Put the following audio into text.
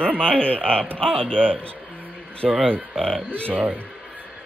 In my head, I apologize. Sorry. All right, sorry.